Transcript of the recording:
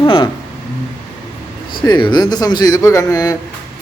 ആ ശരി, ഇതെന്ത് സംശയം? ഇതിപ്പോൾ.